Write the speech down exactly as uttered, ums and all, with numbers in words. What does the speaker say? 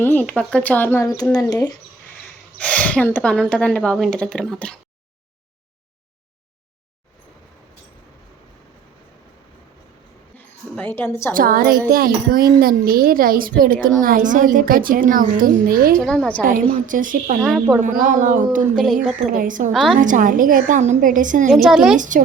ఇటు పక్క చారు మరుగుతుందండి. ఎంత పని ఉంటుందండి బాబు ఇంటి దగ్గర మాత్రం. బయట అంత చారు అయితే అయిపోయిందండి. రైస్ పెడుతున్నాను, రైస్ అయితే ఇంకా చికెన్ అవుతుంది. చూడండి మా టైం వచ్చేసి పన్నెండున్నర అలా అవుతుంది. ఇప్పుడు రైస్ అవుతుంది. మా చార్లీకి అయితే అన్నం పెట్టేసానండి. తినేసి.